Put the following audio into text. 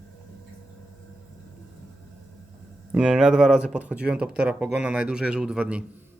Nie wiem, ja dwa razy podchodziłem do pteropogona, najdłużej żył 2 dni.